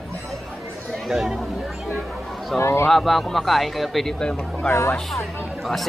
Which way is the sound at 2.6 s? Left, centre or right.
Left.